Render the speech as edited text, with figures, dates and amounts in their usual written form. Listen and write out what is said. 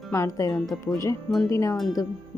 ಮಾಡ್ತಾ ಇರೋವಂಥ ಪೂಜೆ. ಮುಂದಿನ ಒಂದು.